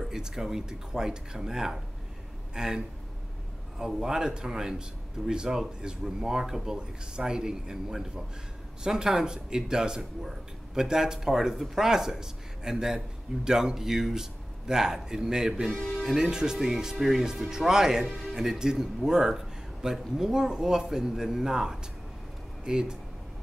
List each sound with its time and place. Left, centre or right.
0.1 s speech: centre